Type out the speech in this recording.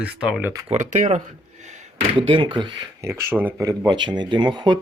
Ставлять в квартирах, в будинках, якщо не передбачений димоход.